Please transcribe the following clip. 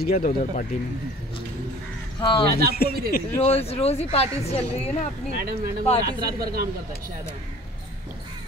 गया था उधर पार्टी में। हाँ, आपको भी दे। रोज रोज ही पार्टी चल रही है ना अपनी। मैडम मैडम रात रात भर काम करता है शायद।